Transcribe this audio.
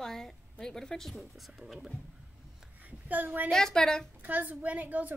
Wait, what if I just move this up a little bit? That's better. Because when it goes